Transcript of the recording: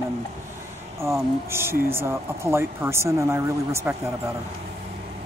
And she's a polite person, and I really respect that about her.